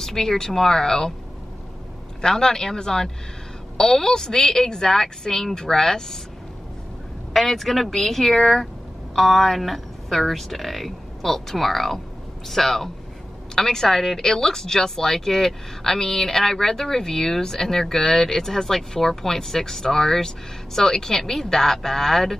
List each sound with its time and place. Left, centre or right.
0.0 s speech: centre
2.2 s a woman's voice: left
7.3 s speech: centre